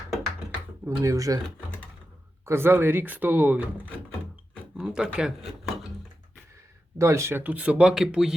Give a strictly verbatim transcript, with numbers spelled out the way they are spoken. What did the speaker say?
Вони вже казали, рік столові. Ну, таке. Далі, тут собаки поїли.